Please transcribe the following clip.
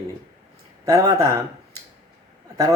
తర్వాత.